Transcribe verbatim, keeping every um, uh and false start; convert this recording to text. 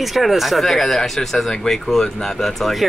He's kind of the subject. I feel like I, I should have said something way cooler than that, but that's all I can.